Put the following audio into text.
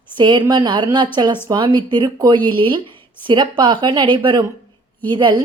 Chairman Arunachal சுவாமி திருக்கோயிலில் சிறப்பாக நடைபெறும். இதில்.